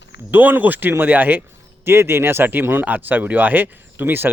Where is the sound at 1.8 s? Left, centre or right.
Right.